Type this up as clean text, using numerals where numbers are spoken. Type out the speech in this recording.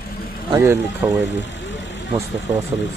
ये लिखा हुआ है जी मुस्तफ़ा।